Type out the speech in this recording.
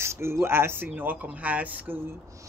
School, I.C. Norcom High School.